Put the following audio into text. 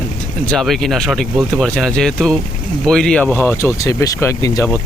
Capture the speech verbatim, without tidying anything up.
যাবে কিনা সঠিক বলতে পারছি না, যেহেতু বৈরী আবহাওয়া চলছে বেশ কয়েকদিন যাবত।